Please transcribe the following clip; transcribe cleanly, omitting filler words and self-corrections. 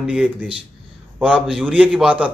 मंडी एक देश। और अब यूरिया की बात आती।